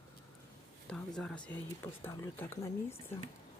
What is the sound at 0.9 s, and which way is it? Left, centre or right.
Speech, centre.